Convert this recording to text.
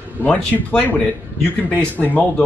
Once you play with it, you can basically mold